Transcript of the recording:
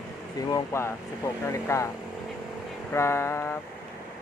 4 โมงกว่า 16 นาฬิกา ครับ